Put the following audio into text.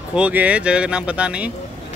खो गए हैं, जगह का नाम पता नहीं।